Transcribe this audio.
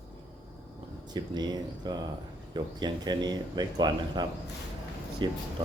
คลิปนี้ก็จบเพียงแค่นี้ไว้ก่อนนะครับ คลิปต่อ